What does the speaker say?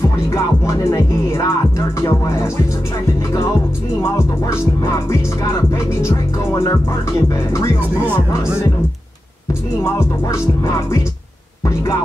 40 got one in the head, I dirt your ass. Subtract the nigga whole team, I was the worst. My bitch got a baby Draco in her Birkin bag. Real blowing runs in the team, I was the worst. My bitch 40 got.